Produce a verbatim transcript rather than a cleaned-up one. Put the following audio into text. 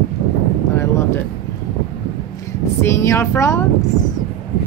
But I loved it. Señor Frogs.